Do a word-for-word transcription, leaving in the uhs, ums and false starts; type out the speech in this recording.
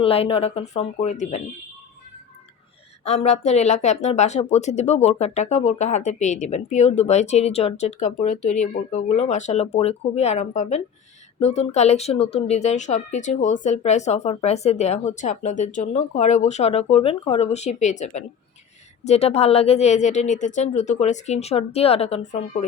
অনলাইনে order confirm করে দিবেন। আমরা আপনার এলাকায় আপনার বাসায় পৌঁছে দিব, বোরকার টাকা বোরকা হাতে পেয়ে দিবেন। Pure Dubai cherry georgette কাপড়ের তৈরি বোরকাগুলো মাশাআল্লাহ পরে খুবই আরাম পাবেন। নতুন কালেকশন, নতুন ডিজাইন, সব কিছু wholesale price, offer প্রাইসে দেওয়া হচ্ছে আপনাদের জন্য। ঘরে বসে অর্ডার করবেন, ঘরে বসেই পেয়ে যাবেন। যেটা ভালো লাগে, যে যেটা নিতে চান দ্রুত করে স্ক্রিনশট দিয়ে অর্ডার কনফার্ম করে।